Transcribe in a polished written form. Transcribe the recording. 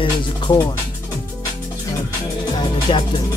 There's a cord, an adapter.